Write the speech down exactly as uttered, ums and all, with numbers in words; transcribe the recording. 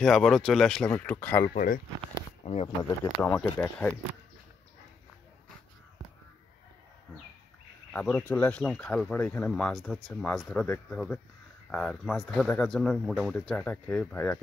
আবারও চলে আসলাম একটু খাল পাড়ে, আমি আপনাদেরকে একটু আমাকে দেখাই। আবারও চলে আসলাম খাল পাড়ে, এখানে মাছ ধরছে, মাছ ধরা দেখতে হবে। আর মাছ ধরা দেখার জন্য আমি মোটামুটি চাটা খেয়ে ভাইয়াকে।